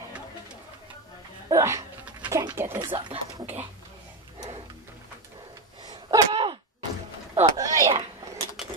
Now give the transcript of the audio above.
Ugh, can't get this up. Okay. Oh, yeah.